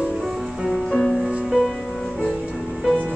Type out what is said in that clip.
(no speech)